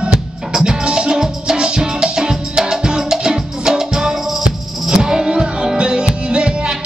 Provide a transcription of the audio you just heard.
Now soul destruction, I'm looking for more. Hold on, baby.